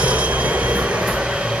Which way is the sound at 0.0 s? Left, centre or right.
Right.